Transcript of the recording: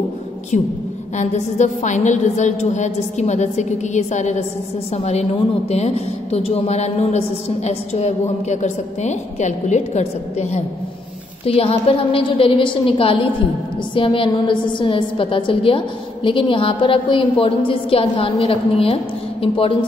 Q. And this is the final result जो है, जिसकी मदद से, क्योंकि ये सारे रेजिस्टेंस हमारे नोन होते हैं, तो जो हमारा unknown resistance S जो है वो हम क्या कर सकते हैं, कैलकुलेट कर सकते हैं। तो यहाँ पर हमने जो डेरिवेशन निकाली थी उससे हमें unknown resistance S पता चल गया। लेकिन यहाँ पर आपको इंपॉर्टेंट चीज़ क्या ध्यान में रखनी है, इंपॉर्टेंट।